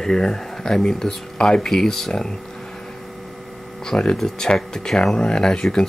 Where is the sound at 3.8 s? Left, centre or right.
Centre.